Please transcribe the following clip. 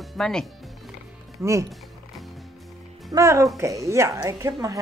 Maar nee. Nee. Maar oké, ja, ik heb mijn